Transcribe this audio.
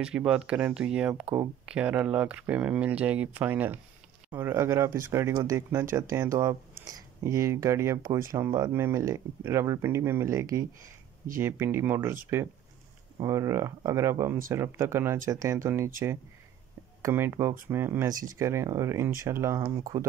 इसकी बात करें तो ये आपको 11 लाख रुपए में मिल जाएगी फ़ाइनल। और अगर आप इस गाड़ी को देखना चाहते हैं तो आप ये गाड़ी आपको इस्लामाबाद में मिले, रावलपिंडी में मिलेगी, ये पिंडी मोटर्स पे। और अगर आप हमसे रब्ता करना चाहते हैं तो नीचे कमेंट बॉक्स में मैसेज करें और इंशाल्लाह हम खुद।